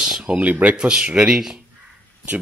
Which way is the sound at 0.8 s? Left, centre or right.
Centre.